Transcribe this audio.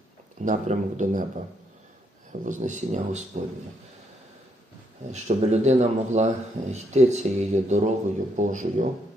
Напрямок до неба, Вознесіння Господнє. Щоб людина могла йти цією дорогою Божою.